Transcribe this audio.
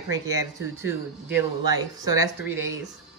Cranky attitude too, dealing with life. So that's 3 days.